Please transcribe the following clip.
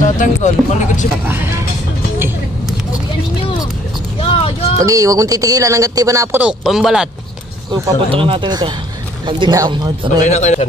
Tatanggal, malikot siya. Pagi, huwag mong titigilan hanggat di pa naputok ang balat. Oh, paputokin natin ito. Okay na, okay na.